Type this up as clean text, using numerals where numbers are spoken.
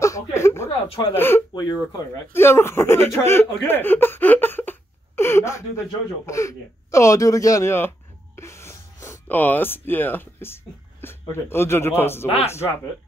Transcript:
Okay, we're gonna try that while you're recording, right? Yeah, recording. We're gonna try that again. Not do the JoJo pose again. Oh, do it again, yeah. Oh, that's, yeah. Nice. Okay. Oh, JoJo pose is not drop it.